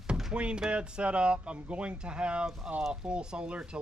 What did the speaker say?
Queen bed set up. I'm going to have full solar to